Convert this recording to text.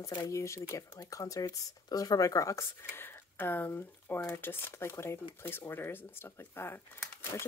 That I usually get from like concerts. Those are for my Crocs. Or just like when I place orders and stuff like that. They're just